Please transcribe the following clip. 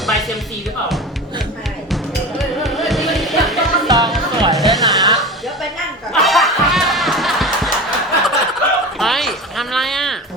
ใบเซียมซีหรือเปล่า ใช่ ซองสวยด้วยนะ เดี๋ยวไปนั่งก่อน เฮ้ยทำไรอ่ะ